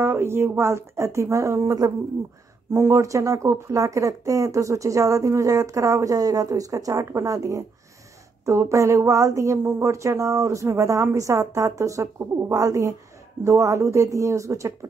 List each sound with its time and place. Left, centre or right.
0.0 s speech: right
9.6 s speech: right